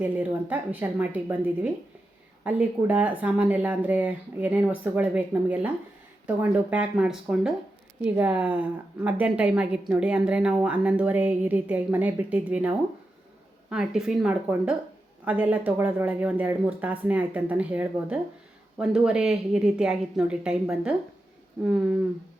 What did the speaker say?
ಯಲ್ಲಿರುವಂಥ ವಿಶಾಲ್ ಮಾರ್ಟಿಗೆ ಬಂದಿದ್ವಿ. ಅಲ್ಲಿ ಕೂಡ ಸಾಮಾನೆಲ್ಲ, ಅಂದರೆ ಏನೇನು ವಸ್ತುಗಳು ಬೇಕು ನಮಗೆಲ್ಲ ತೊಗೊಂಡು ಪ್ಯಾಕ್ ಮಾಡಿಸ್ಕೊಂಡು, ಈಗ ಮಧ್ಯಾಹ್ನ ಟೈಮ್ ಆಗಿತ್ತು ನೋಡಿ. ಅಂದರೆ ನಾವು 11:30 ಈ ರೀತಿಯಾಗಿ ಮನೆ ಬಿಟ್ಟಿದ್ವಿ ನಾವು. ಟಿಫಿನ್ ಮಾಡಿಕೊಂಡು ಅದೆಲ್ಲ ತೊಗೊಳೋದ್ರೊಳಗೆ ಒಂದು 2-3 ತಾಸನೇ ಆಯ್ತು ಅಂತಲೇ ಹೇಳ್ಬೋದು. 1:30 ಈ ರೀತಿ ಆಗಿತ್ತು ನೋಡಿ ಟೈಮ್ ಬಂದು.